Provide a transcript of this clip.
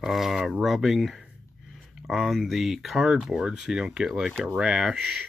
rubbing on the cardboard so you don't get like a rash.